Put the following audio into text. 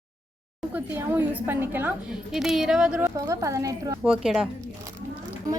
மூக்குத்தியாகவும் use பண்ணிக்கலாம். இது 20 ரூபா போக 18 ரூபா. ஓகேடா.